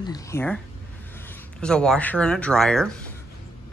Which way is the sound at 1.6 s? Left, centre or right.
Centre.